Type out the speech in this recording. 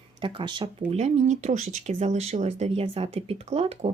Така шапуля. Мені трошечки залишилось дов'язати підкладку.